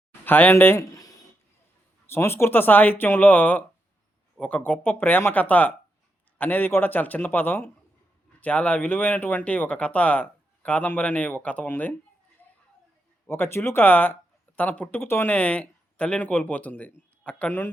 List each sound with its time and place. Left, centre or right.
0.3 s speech: left
0.8 s a sound: left
2.0 s speech: left
13.2 s speech: left
15.0 s speech: left
15.3 s speech: left